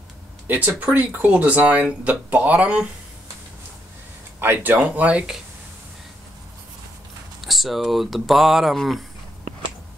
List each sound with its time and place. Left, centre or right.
0.5 s speech: centre
4.4 s speech: right
7.4 s speech: centre